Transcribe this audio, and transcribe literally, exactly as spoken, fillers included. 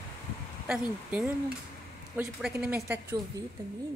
Tá ventando. Hoje por aqui na minha cidade chover também.